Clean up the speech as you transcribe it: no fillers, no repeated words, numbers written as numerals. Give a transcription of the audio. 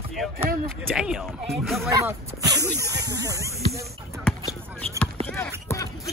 Damn.